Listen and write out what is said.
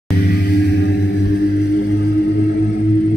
(no speech)